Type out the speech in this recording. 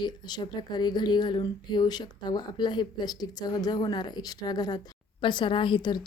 अशा प्रकारे घडी घालून ठेवू शकता व आपला हे प्लॅस्टिकचा जो होणारा एक्स्ट्रा घरात पसारा आहे तर.